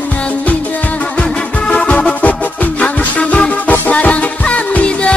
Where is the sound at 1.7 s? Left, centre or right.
Centre.